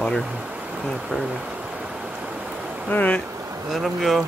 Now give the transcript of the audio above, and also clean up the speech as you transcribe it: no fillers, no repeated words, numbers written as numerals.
Water. Yeah, perfect. Alright, let them go.